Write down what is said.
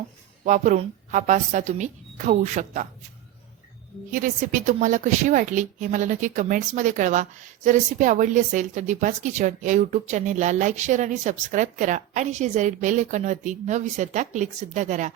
वापरून हा पास्ता तुम्ही खाऊ शकता. ही रेसिपी तुम्हाला कशी वाटली हे मला नक्की कमेंट्समध्ये कळवा. जर रेसिपी आवडली असेल तर दीपाज किचन या यूट्यूब चॅनेलला लाईक, शेअर आणि सबस्क्राईब करा आणि शेजारील बेल आयकॉनवरती न विसरता क्लिकसुद्धा करा.